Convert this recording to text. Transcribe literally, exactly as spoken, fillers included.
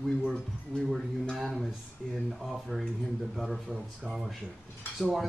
We were, we were unanimous in offering him the Butterfield Scholarship. So are